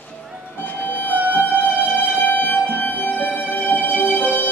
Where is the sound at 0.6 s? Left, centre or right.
Left.